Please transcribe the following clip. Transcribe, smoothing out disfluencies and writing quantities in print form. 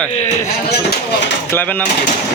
ক্লাবের নাম কি?